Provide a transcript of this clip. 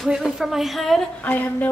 Completely from my head. I have no